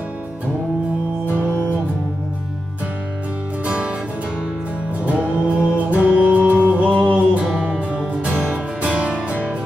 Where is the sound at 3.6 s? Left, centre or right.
Centre.